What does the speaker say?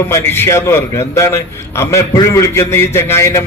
മനുഷ്യ എന്ന് പറഞ്ഞു. എന്താണ് അമ്മ എപ്പോഴും വിളിക്കുന്ന ഈ ചങ്ങായിനെ?